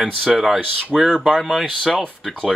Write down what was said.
And said, "I swear by myself," declared.